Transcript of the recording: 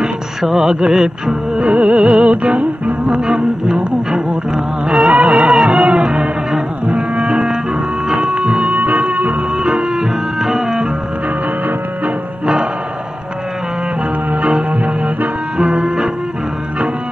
서글프게 넘노라.